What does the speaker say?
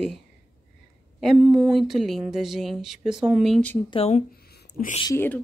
É muito linda, gente. Pessoalmente, então, o cheiro.